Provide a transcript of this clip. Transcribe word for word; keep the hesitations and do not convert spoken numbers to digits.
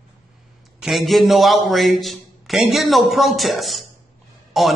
Can't get no outrage. Can't get no protest on.